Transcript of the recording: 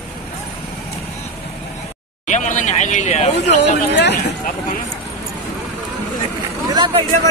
ಏನ್ ಮಾಡ್ದೆ?